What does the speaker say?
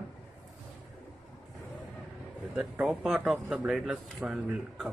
The top part of the bladeless fan will come.